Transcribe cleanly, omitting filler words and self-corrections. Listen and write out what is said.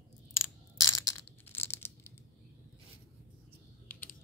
(no speech)